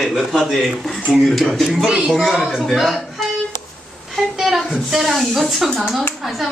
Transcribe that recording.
웹하드에 공유를. 우리 김부를 공유하는 이거 연대야? 정말 8대랑 9대랑 이것 좀 나눠서 다시.